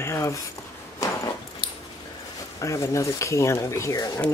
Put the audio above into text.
I have another can over here.